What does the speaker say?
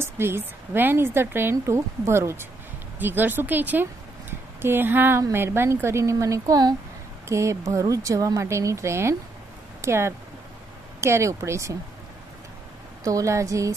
Please, when is the train to Bharuch? જીગર શું કહે છે કે હા, મહેરબાની કરીને મને કહો કે ભરૂચ જવા માટેની ટ્રેન ક્યારે ઉપડે છે? તો ઓલા જે